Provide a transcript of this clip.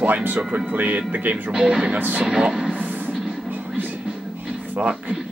Climb so quickly, the game's rewarding us somewhat. Oh, fuck.